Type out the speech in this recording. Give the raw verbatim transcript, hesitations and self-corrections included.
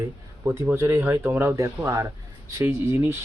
প্রতি বছরেই হয়, তোমরাও দেখো। আর সেই জিনিস।